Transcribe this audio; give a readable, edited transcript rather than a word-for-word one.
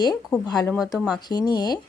খুব ভালো মতো মাখিয়ে নিয়ে।